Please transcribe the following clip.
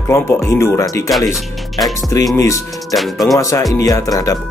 Kelompok Hindu radikalis, ekstremis, dan penguasa India terhadap